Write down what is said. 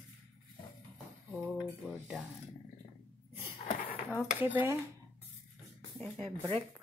Overdone. Okay, be. Break.